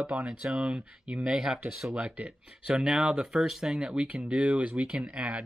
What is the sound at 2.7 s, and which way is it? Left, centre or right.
Speech, centre.